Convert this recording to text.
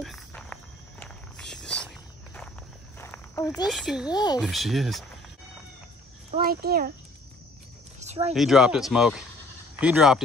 She is sleeping. Oh, there she is. There she is. Right there. It's right He dropped it, there. Smoke. He dropped it.